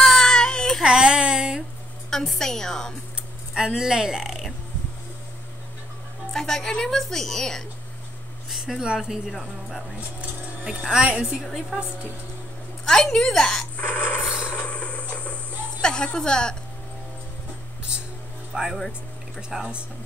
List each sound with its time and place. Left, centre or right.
0.0 s baby cry: centre
0.8 s a sound: centre
2.0 s a woman's voice: centre
3.5 s speech: centre
6.3 s a woman's voice: centre
8.5 s a sound: centre
8.8 s speech: centre
10.6 s a woman's voice: centre
11.4 s speech: centre
12.8 s a woman's voice: centre
13.7 s a sound: left
14.5 s a sound: left
15.8 s a woman's voice: centre
18.5 s speech: centre